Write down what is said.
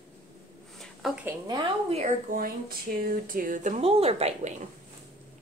Okay, now we are going to do the molar bite wing.